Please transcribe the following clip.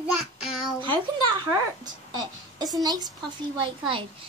How can that hurt? It's a nice puffy white cloud.